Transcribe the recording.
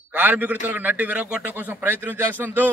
కార్మికులతో నడ్డి విరగొట్టడం కోసం ప్రయత్నం చేస్తుందో.